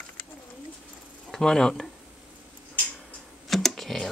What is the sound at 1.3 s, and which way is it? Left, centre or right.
Speech, centre.